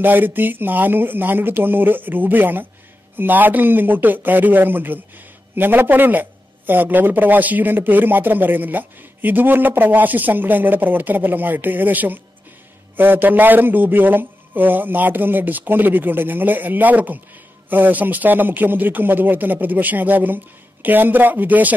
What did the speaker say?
2490 രൂപയാണ് നാട്ടിൽ നിന്ന് ഇങ്ങോട്ട് കയറി വരാൻ വേണ്ടിയത്. ഞങ്ങളെപ്പോലെയുള്ള ഗ്ലോബൽ പ്രവാസി യൂണിയന്റെ പേര് മാത്രം പറയുന്നില്ല, ഇതുപോലുള്ള പ്രവാസി സംഘടനകളുടെ പ്രവർത്തന ഫലമായിട്ട് ഏകദേശം 900 രൂപയോളം നാട്ടിൽ നിന്ന് ഡിസ്കൗണ്ട് ലഭിക്കുന്നുണ്ട്. ഞങ്ങൾ എല്ലാവർക്കും സംസ്ഥാന മുഖ്യമന്ത്രിക്കും അതുപോലെ തന്നെ പ്രതിപക്ഷ നേതാവിനും കേന്ദ്ര വിദേശ